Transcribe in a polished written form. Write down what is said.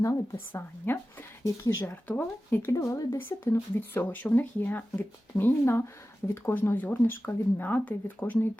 Знали писання, які жертвували, які давали десятину від всього, що в них є, від тміна, від кожного зернишка, від м'яти, від кожної.